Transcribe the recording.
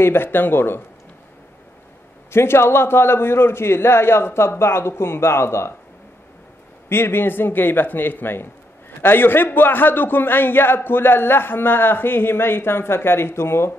Qeybətdən qoru. Çünki Allah Teala buyurur ki, Lə yəğtab ba'dukum ba'da. Bir-birinizin qeybətini etməyin. Əyuhibbu ahadukum ən yəkulə ləhmə əxihi meytən fəkərihtumu.